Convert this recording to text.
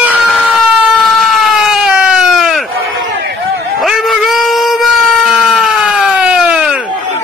Ajmo golube!